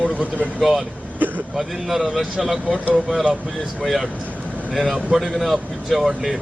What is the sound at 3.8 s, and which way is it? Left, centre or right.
Speech, centre.